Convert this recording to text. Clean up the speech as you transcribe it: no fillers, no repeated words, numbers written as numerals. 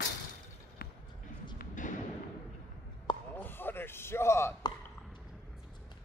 What a shot!